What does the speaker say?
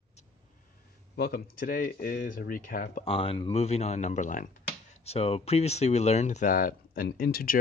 Welcome. Today is a recap on moving on a number line. So previously we learned that an integer